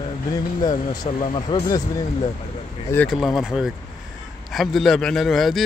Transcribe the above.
بني ملال ما شاء الله، مرحبا بناس بني ملال، حياك الله، مرحبا بك. الحمد لله بعنا له هذه.